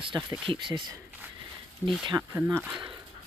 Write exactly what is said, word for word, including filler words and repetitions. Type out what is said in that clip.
Stuff that keeps his kneecap and that.